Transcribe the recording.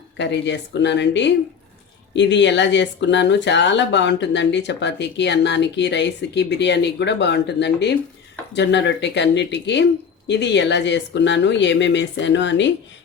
Curry చేసుకున్నానండి. ఇది ఎలా చేసుకున్నాను, చాలా బాగుంటుందండి. చపాతీకి, అన్నానికి, రైస్కి, బిర్యానీకి కూడా బాగుంటుందండి. జొన్న రొట్టెకి అన్నిటికీ. ఇది ఎలా చేసుకున్నాను, ఏమేమి వేసాను అని.